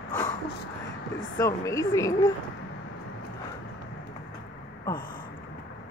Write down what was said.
It's so amazing. Oh.